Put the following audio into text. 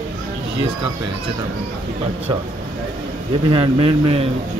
ये इसका पैच है। अच्छा, ये भी हैंडमेड में।